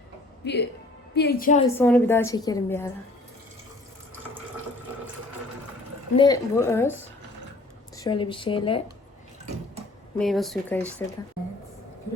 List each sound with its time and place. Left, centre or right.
0.4 s a woman's voice: left
1.8 s a woman's voice: centre
6.1 s a woman's voice: centre
7.9 s a woman's voice: centre
10.2 s speech: centre